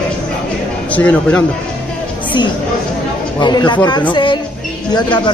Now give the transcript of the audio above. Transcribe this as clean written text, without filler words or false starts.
¿Siguen operando? Sí. Wow, qué fuerte, ¿no? Y otra